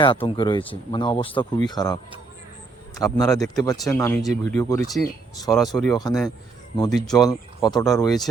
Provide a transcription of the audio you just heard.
আতঙ্কে রয়েছে, মানে অবস্থা খুবই খারাপ। আপনারা দেখতে পাচ্ছেন আমি যে ভিডিও করেছি, সরাসরি ওখানে নদীর জল কতটা রয়েছে।